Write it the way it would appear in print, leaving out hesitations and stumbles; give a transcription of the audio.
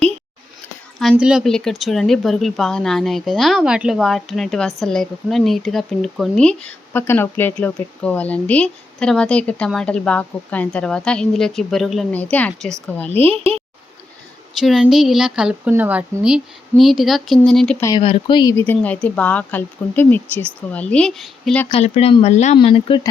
అందులోపల ఇక్కడ చూడండి, బొరుగులు బాగా నానాయి కదా, వాటిలో వాటర్ అనేటివి అస్సలు లేకుండా నీట్గా పిండుకొని పక్కన ఒక ప్లేట్లో పెట్టుకోవాలండి. తర్వాత ఇక్కడ టమాటాలు బాగా కుక్ అయిన తర్వాత ఇందులోకి బొరుగులను అయితే యాడ్ చేసుకోవాలి. చూడండి, ఇలా కలుపుకున్న వాటిని నీట్గా కింద నుండి పై వరకు ఈ విధంగా అయితే బాగా కలుపుకుంటూ మిక్స్ చేసుకోవాలి. ఇలా కలపడం వల్ల మనకు